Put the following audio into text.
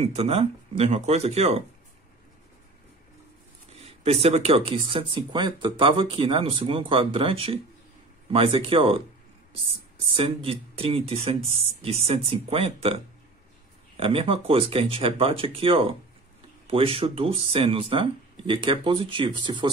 Né? Mesma coisa aqui, ó. Perceba aqui, ó, que 150 estava aqui, né? No segundo quadrante, mas aqui, ó, seno de 30 e seno de 150 é a mesma coisa que a gente rebate aqui, ó, o eixo do senos, né? E aqui é positivo. Se fosse